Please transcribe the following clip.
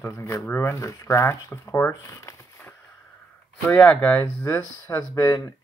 Doesn't get ruined or scratched, of course. So yeah, guys, this has been